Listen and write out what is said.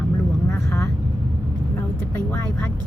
หลวงนะคะ เราจะไปไหว้พระ